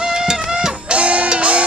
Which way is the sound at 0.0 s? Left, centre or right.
Centre.